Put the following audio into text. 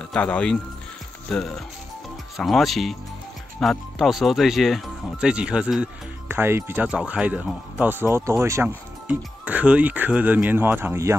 大岛樱的赏花期。那到时候这些哦，这几颗是开比较早开的哦，到时候都会像一颗一颗的棉花糖一样。